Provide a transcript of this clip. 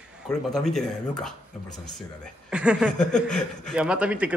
これまた見てね、やめようか。ナンバルさん失礼だね。いや、また見てく。